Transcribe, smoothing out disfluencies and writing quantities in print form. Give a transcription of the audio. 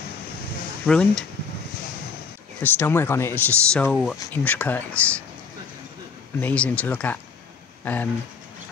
Ruined. The stonework on it is just so intricate. It's amazing to look at.